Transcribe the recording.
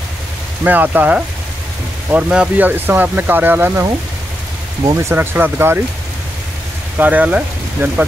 में आता है। और मैं अभी इस समय अपने कार्यालय में हूँ, भूमि संरक्षण अधिकारी कार्यालय जनपद।